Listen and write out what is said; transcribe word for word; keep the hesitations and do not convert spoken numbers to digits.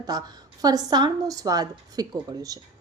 ફરસાણનો સ્વાદ ફિક્કો પડ્યો છે.